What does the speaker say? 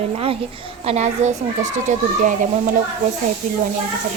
आहे आणि आज संकष्टी चतुर्थी आहे, त्यामुळे मला उपवास आहे. पिल्लू आणि यांच्यासाठी.